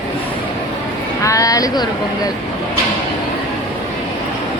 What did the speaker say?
ஆளாளுக்கு ஒரு பொங்கல்.